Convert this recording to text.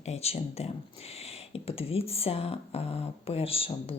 H&M. І подивіться, перша